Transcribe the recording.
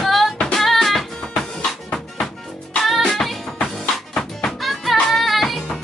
Oh, I.